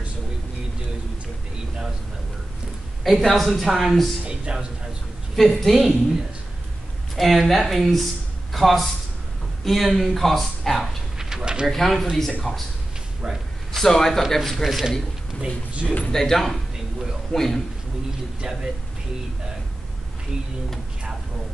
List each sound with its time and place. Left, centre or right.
3.0 s a sound: centre
3.3 s speech: centre
4.3 s music: centre
5.3 s speech: centre
7.2 s speech: centre
11.1 s a sound: centre
11.7 s speech: centre
13.7 s speech: centre
15.4 s speech: right
16.1 s a man's voice: centre